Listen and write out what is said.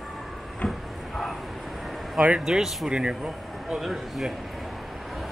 Oh, there is food in here, bro. Oh, there is. Yeah.